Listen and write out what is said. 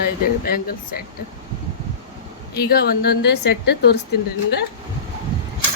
ಇದೆ bangle set. ಈಗ ಒಂದೊಂದೇ ಸೆಟ್ ತೋರಿಸ್ತೀನಿ ರೀ ನಿಮ್ಗೆ.